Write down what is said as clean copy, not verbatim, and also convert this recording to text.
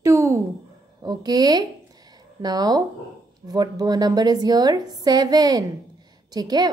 2. Okay. Now what number is here? 7. ठीक है.